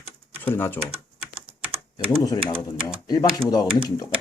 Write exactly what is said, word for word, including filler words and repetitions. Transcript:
소리 나죠. 이 정도 소리 나거든요. 일반 키보드하고 느낌 똑같.